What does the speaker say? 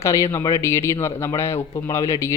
അറിയാം, നമ്മുടെ DD എന്ന് പറയുന്ന നമ്മുടെ ഉപ്പുമുളകിലെ ഡി.